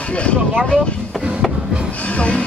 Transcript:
You got Marvel?